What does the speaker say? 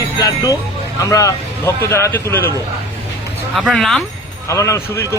লাড্ডু আমরা ভক্তদের হাতে তুলে দেবো। আপনার নাম? আমার নাম সুবীর কুমার।